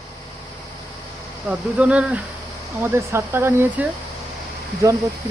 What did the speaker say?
তা দুজনের আমাদের 60 টাকা নিয়েছে, জন প্রতি।